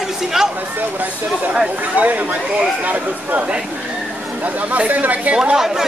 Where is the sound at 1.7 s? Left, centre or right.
Right.